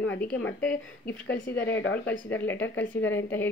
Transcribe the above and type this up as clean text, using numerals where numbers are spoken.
ಅದಕ್ಕೆ ಮತ್ತೆ ಗಿಫ್ಟ್ ಕಳಿಸಿದ್ದಾರೆ, ಡಾಲ್ ಕಳಿಸಿದ್ದಾರೆ, ಲೆಟರ್ ಕಳಿಸಿದ್ದಾರೆ ಅಂತ ಹೇಳಿ.